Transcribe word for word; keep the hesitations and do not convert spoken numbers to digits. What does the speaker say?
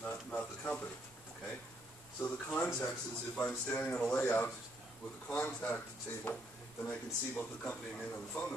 Not, not the company, okay? So the context is if I'm standing on a layout with a contact table, then I can see both the company name and the phone number.